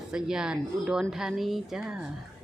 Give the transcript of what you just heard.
ศยานอุดรธานีจ้า